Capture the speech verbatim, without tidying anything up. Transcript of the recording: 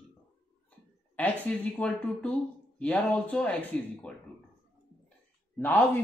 X is equal to two, here also x is equal to two. Now we